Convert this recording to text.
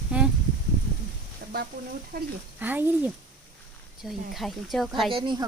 હે. તો બાપુને ઉઠાડીએ. હા, એ રહ્યો. જો ઈ ખાય, જો ખાય. ભાગે નહીં.